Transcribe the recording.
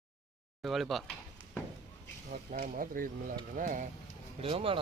ವಾಳಿಪ. ನಾ ಮಾತ್ರ ಇದು ಮಿಲಾದಿನ. ವಿಡಿಯೋ ಮಾಡ.